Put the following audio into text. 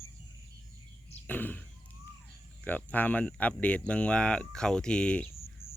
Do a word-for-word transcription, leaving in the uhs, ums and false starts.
ก็พามันอัปเดตเบิ่งว่าเขาที่